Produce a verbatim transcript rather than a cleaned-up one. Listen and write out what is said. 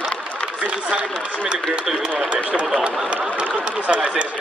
ぜひ最後締めてくれるということなので、一言、酒井選手。